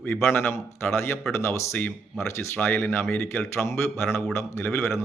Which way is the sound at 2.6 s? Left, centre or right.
Left.